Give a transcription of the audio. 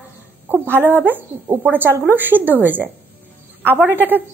খুব ভালোভাবে উপরে চালগুলো সিদ্ধ হয়ে যায়। আবার এটাকে